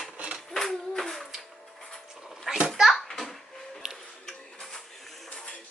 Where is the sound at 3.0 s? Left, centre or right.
Centre.